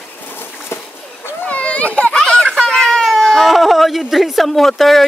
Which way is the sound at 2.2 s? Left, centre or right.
Centre.